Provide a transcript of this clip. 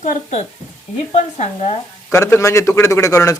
करतात ही पण सांगा. करतात म्हणजे तुकडे तुकडे करूनच.